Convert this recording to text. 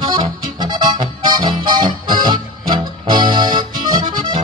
(no speech)